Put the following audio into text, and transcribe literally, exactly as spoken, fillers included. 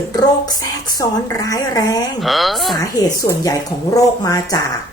โรคแทรกซ้อนร้ายแรง สาเหตุส่วนใหญ่ของโรคมาจาก